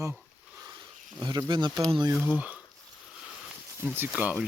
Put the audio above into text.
Гриби, напевно, його не цікавлять.